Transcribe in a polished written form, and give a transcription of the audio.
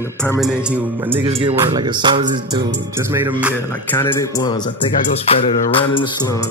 A permanent hue. My niggas get work like a silence is due. Just made a meal, I counted it once. I think I go spread it around in the slums.